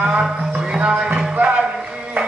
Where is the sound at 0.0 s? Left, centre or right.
Centre.